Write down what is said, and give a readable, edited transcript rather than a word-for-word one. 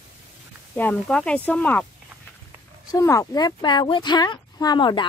Giờ mình có cây số 1. Số 1 ghép Quyết Thắng, hoa màu đỏ.